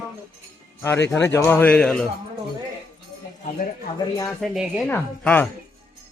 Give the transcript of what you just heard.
আর এখানে জমা হয়ে গেল। अगर यहाँ से ले गए ना। হ্যাঁ।